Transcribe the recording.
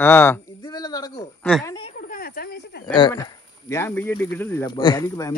ഇത് വല്ല നടക്കുവോ? ഞാൻ ബിഎഡ് കിട്ടുന്നില്ല എനിക്ക്.